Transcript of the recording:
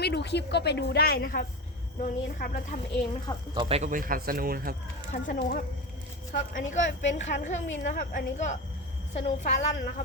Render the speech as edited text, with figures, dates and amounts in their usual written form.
ไม่ดูคลิปก็ไปดูได้นะครับดวงนี้นะครับเราทำเองนะครับ ต่อไปก็เป็นคันสนูนะครับ คันสโนครับ ครับ อันนี้ก็เป็นคันเครื่องบินนะครับ อันนี้ก็สโนฟ้าลั่นนะครับ